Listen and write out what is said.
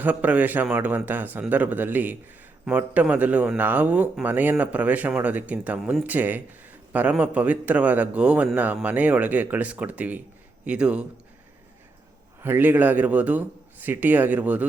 ಗೃಹ ಪ್ರವೇಶ ಮಾಡುವಂತಹ ಸಂದರ್ಭದಲ್ಲಿ ಮೊಟ್ಟ ಮೊದಲು ನಾವು ಮನೆಯನ್ನು ಪ್ರವೇಶ ಮಾಡೋದಕ್ಕಿಂತ ಮುಂಚೆ ಪರಮ ಪವಿತ್ರವಾದ ಗೋವನ್ನು ಮನೆಯೊಳಗೆ ಕಳಿಸ್ಕೊಡ್ತೀವಿ. ಇದು ಹಳ್ಳಿಗಳಾಗಿರ್ಬೋದು, ಸಿಟಿ ಆಗಿರ್ಬೋದು.